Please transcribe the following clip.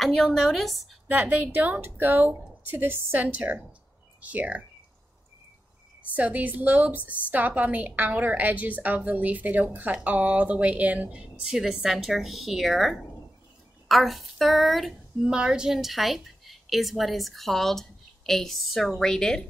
And you'll notice that they don't go to the center here. So these lobes stop on the outer edges of the leaf. They don't cut all the way in to the center here. Our third margin type is what is called a serrated.